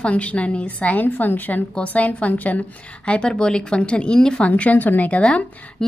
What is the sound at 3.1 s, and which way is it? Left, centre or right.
A woman's voice, centre.